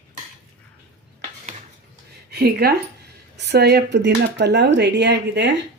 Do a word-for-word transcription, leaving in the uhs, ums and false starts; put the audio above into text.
ಈಗ ಸೋಯಾ ಪುದೀನ ಪಲಾವ್ ರೆಡಿಯಾಗಿದೆ.